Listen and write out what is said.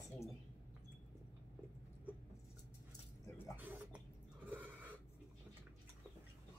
There we go.